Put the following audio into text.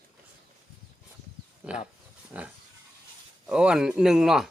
ครับ โอ้ อันหนึ่งเนาะ